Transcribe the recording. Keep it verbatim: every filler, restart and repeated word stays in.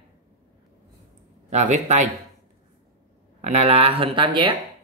Rồi viết tay. Này là hình tam giác.